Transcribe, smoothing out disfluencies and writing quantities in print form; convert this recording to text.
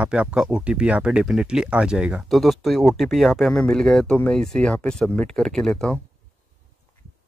पे आपका OTP यहाँ पे डेफिनेटली आ जाएगा। तो दोस्तों OTP यहाँ पे हमें मिल गया, तो मैं इसे यहाँ पे सबमिट करके लेता हूँ।